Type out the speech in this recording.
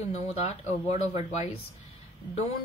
You know that a word of advice, don't.